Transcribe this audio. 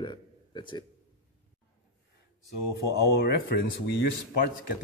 That's it. So for our reference, we use parts.